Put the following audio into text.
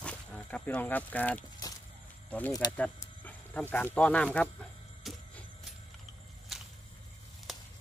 ครับพี่น้องครับ ก็ตอนนี้ก็จะทำการต่อน้ำครับ